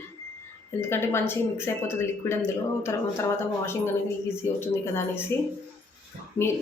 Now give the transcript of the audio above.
ఎందుకంటే మంచిగా మిక్స్ అయిపోతుంది లిక్విడ్ అందులో, తర్వాత వాషింగ్ అనేది ఈజీ అవుతుంది కదా అనేసి. మీ.